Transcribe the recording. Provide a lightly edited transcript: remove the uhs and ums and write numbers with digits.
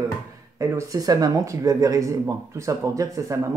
Elle aussi, c'est sa maman qui lui avait réservé. Bon, tout ça pour dire que c'est sa maman.